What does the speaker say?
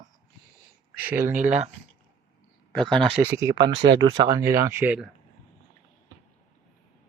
Shell nila. Pagka nasisikipan na sila doon sa kanilang shell.